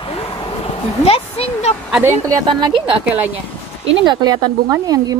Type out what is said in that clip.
Ada yang kelihatan lagi nggak Kelanya? Ini nggak kelihatan bunganya yang gimana?